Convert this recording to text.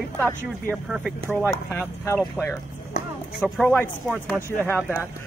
We thought you would be a perfect ProLite paddle player. So ProLite Sports wants you to have that.